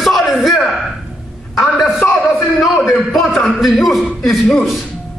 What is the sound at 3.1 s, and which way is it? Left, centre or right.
A man's voice, centre.